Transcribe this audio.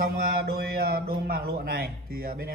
Trong đôi đôm màng lụa này thì bên em.